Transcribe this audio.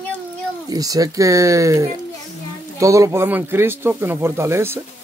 Y sé que todo lo podemos en Cristo, que nos fortalece.